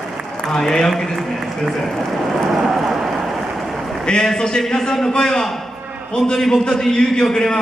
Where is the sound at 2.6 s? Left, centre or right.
Centre.